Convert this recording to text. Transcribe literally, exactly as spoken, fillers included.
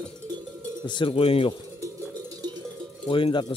Kısır koyun yok. Koyunda kısır.